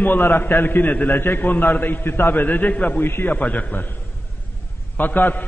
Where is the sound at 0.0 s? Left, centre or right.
Left.